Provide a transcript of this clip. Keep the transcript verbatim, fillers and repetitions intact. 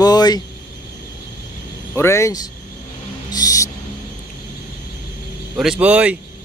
Boy. Orange. Shh. Orange boy.